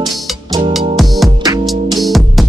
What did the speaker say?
(no speech)